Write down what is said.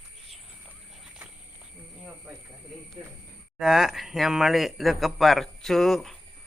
ഇതാ നമ്മൾ ഇതൊക്കെ പറിച്ചു.